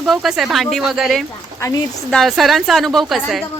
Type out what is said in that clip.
अनुभव कसा आहे भांडी वगैरे आणि सरांचा अनुभव कसा आहे?